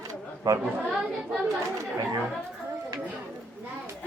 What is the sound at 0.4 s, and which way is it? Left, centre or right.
Speech, right.